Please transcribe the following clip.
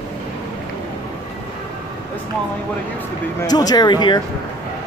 This mall ain't what it used to be, man. Dual Jerry here.